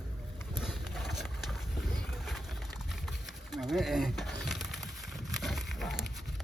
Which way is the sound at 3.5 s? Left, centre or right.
Centre.